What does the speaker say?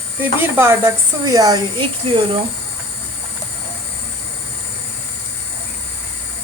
Ve bir bardak sıvı yağı ekliyorum.